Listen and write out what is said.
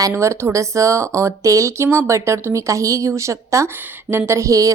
पॅनवर थोडंसं तेल किंवा बटर तुम्ही काहीही घेऊ शकता. नंतर हे.